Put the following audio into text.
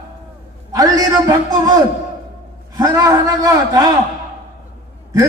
알리는 방법은 하나하나가 다.